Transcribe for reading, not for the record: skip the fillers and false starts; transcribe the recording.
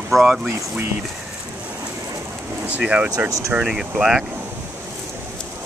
Broadleaf weed. You can see how it starts turning it black.